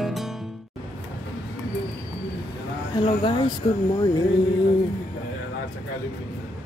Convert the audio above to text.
Hello guys, good morning.